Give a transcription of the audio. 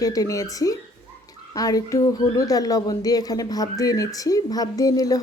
কেটে নিয়েছি। আর একটু হলুদ আর লবণ দিয়ে এখানে ভাপ দিয়ে নিচ্ছি। ভাপ দিয়ে নিলে